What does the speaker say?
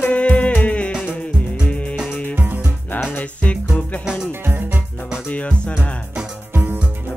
Naanaysi ku bixin nabadiyo salaama.